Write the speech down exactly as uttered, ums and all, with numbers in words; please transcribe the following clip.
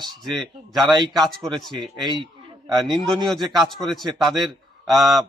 যে যারা এই কাজ করেছে, এই নিন্দনীয় যে কাজ করেছে, তাদের।